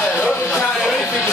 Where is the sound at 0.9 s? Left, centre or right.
Left.